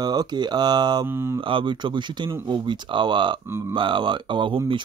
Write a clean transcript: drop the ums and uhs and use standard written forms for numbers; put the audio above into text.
Okay, I'll be troubleshooting with our homemade.